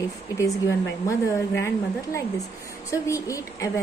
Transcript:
If it is given by mother, grandmother, like this. So we eat.